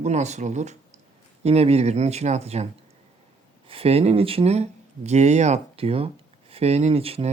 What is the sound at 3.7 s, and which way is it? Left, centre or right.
Speech, right.